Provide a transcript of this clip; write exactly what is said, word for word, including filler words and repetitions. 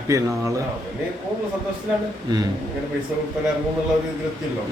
ഹാപ്പിയാണ് ആള്. ആ, അവന് പോകുന്ന സന്തോഷത്തിലാണ്. ഉം. ഇങ്ങനെ പൈസ കൊടുത്താൽ ഇറങ്ങുന്നുള്ള ഒരു ഇതിലെത്തിയല്ലോ.